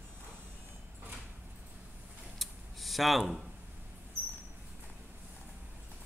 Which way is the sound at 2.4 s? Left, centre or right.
Centre.